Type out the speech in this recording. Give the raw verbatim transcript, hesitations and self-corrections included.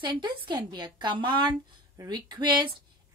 Sentence can be a command, request,